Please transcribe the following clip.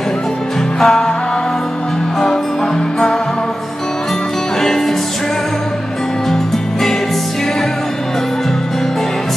Out of my mouth. But if it's true, it's you. It's